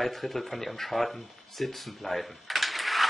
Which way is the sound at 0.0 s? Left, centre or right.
Centre.